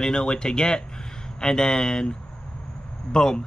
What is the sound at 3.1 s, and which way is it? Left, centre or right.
Speech, centre.